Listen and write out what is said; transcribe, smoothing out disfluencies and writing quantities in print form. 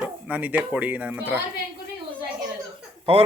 ನಾನು ಇದೇ ಕೊಡಿ ನನ್ನ ಹತ್ರ. Power bank use ಆಗಿರೋದು. ಪವರ್.